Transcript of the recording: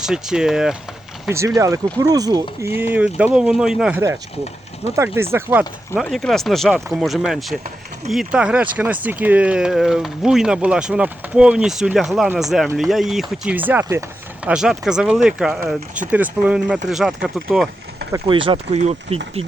Значить, підживляли кукурузу, і дало воно і на гречку. Ну так десь захват, якраз на жатку, може менше. І та гречка настільки буйна була, що вона повністю лягла на землю. Я її хотів взяти, а жатка завелика, 4,5 метри жатка, то такою жаткою.